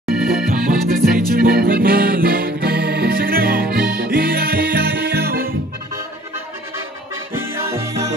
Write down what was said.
Ta mačka srečen bom kot malo kdo. Še gremo! Ija, ija, ija, o. Ija, ija.